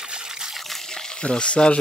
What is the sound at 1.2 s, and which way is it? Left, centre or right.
Speech, left.